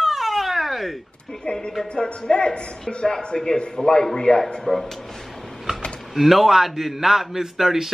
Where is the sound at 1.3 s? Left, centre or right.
Left.